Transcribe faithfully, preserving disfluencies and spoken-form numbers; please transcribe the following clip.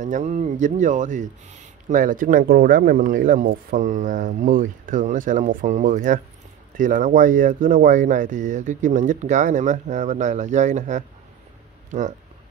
Nhấn dính vô thì này là chức năng chronograph này, mình nghĩ là một phần mười, thường nó sẽ là một phần mười ha. Thì là nó quay, cứ nó quay này thì cái kim là nhích cái này mà, à, bên này là dây nè ha. À.